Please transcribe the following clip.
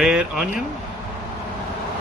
Red onion.